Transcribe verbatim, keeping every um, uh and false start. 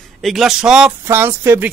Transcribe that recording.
এগুলা সব France fabrics.